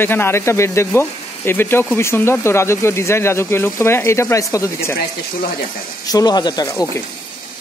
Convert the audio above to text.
এখানে আরেকটা বেড দেখবো, এই বেডটাও খুবই সুন্দর। তো রাজকীয় ডিজাইন, রাজকীয় লুক। তো ভাইয়া এটা প্রাইস কত দিচ্ছেন? প্রাইসটা 16,000 টাকা। 16,000 টাকা, ওকে।